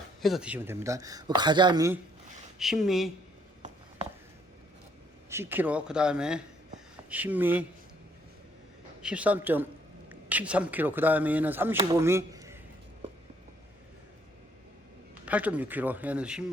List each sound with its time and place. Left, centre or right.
0.2 s speech: centre
2.6 s speech: centre
3.6 s a sound: right
5.3 s speech: centre
9.0 s a man's voice: centre
15.3 s speech: centre